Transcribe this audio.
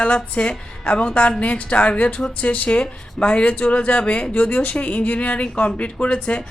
চালাচ্ছে এবং তার নেক্সট টার্গেট হচ্ছে সে বাইরে চলে যাবে। যদিও সে ইঞ্জিনিয়ারিং কমপ্লিট করেছে।